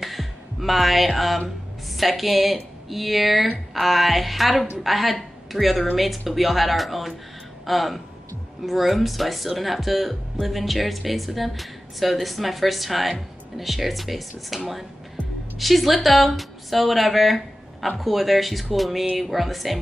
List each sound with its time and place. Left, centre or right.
0.0 s music: centre
2.0 s a woman's voice: centre